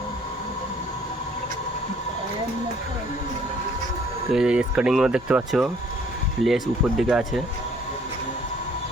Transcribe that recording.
তো এই স্কার্টিংগুলো দেখতে পাচ্ছ, লেস উপর দিকে আছে।